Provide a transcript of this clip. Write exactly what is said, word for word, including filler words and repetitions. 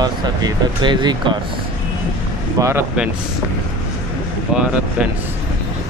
Cars అవి the crazy cars, Bharat Benz, Bharat Benz.